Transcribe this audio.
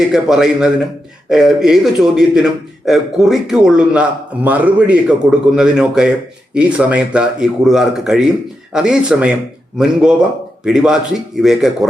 ഒക്കെ പറയുന്നതിനും ഏത് ചോദ്യത്തിനും കുറിക്കുകൊള്ളുന്ന മറുപടിയൊക്കെ കൊടുക്കുന്നതിനൊക്കെ ഈ സമയത്ത് ഈ കൂറുകാർക്ക് കഴിയും. അതേസമയം മുൻകോപം, പിടിവാശി ഇവയൊക്കെ.